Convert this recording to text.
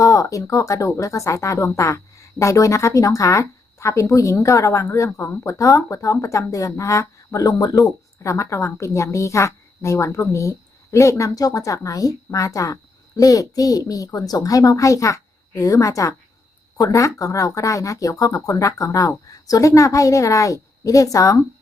เอ็นข้อกระดูกและก็สายตาดวงตาได้ด้วยนะคะ พี่น้องคะถ้าเป็นผู้หญิงก็ระวังเรื่องของปวดท้องปวดท้องประจำเดือนนะคะหมดลงหมดลูกระมัดระวังเป็นอย่างดีค่ะ ในวันพรุ่งนี้ เลขนำโชคมาจากไหนมาจากเลขที่มีคนส่งให้มอบให้ค่ะ หรือมาจาก คนรักของเราก็ได้นะ เกี่ยวข้องกับคนรักของเรา ส่วนเลขหน้าไพ่เลขอะไร มีเลข2